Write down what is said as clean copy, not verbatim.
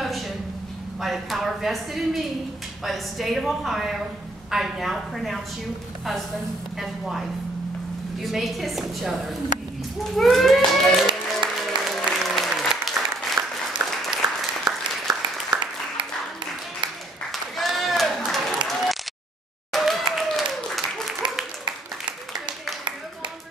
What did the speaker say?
Motion, by the power vested in me by the state of Ohio, I now pronounce you husband and wife. You may kiss each other.